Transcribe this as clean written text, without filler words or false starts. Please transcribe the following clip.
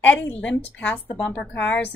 Eddie limped past the bumper cars.